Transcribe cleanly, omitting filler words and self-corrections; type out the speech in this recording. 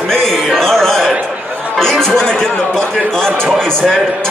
Me, all right. Each one that get in the bucket on Tony's head.